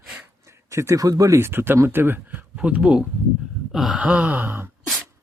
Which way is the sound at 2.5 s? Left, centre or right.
Centre.